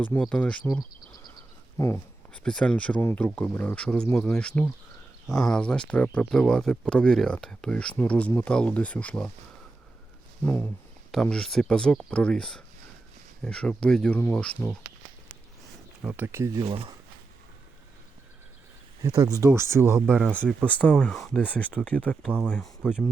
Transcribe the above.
Розмотаний шнур. Ну, спеціальну червону трубку брав. Якщо розмотаний шнур, ага, значить, треба припливати, провіряти. То і шнур розмотало, десь ушла. Ну, там же ж цей пазок проріс. І щоб видірнуло шнур. Отакі діла. І так вздовж цілого берега собі поставлю 10 штук і так плаваю. Потім.